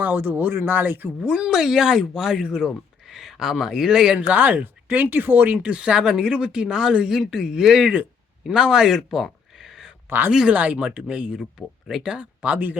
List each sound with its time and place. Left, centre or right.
0.0 s speech: right
1.2 s speech: centre
4.3 s speech: right
5.7 s speech: right
9.0 s a sound: centre
10.1 s speech: right
10.5 s speech: right